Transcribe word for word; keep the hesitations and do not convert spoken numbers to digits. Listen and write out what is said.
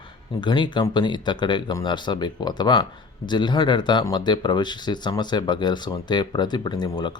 ಗಣಿ ಕಂಪನಿ ಇತ್ತ ಕಡೆ ಗಮನಹರಿಸಬೇಕು ಅಥವಾ ಜಿಲ್ಲಾಡಳಿತ ಮಧ್ಯೆ ಪ್ರವೇಶಿಸಿ ಸಮಸ್ಯೆ ಬಗೆಹರಿಸುವಂತೆ ಪ್ರತಿಭಟನೆ ಮೂಲಕ.